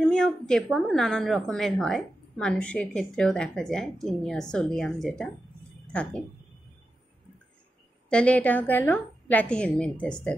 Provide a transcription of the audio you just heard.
টেপওয়ার্মও নানান রকমের হয়, মানুষের ক্ষেত্রেও দেখা যায়, টিনিয়া সোলিয়াম যেটা থাকে। তাহলে এটা গেল প্ল্যাটিহেলমিনথেস।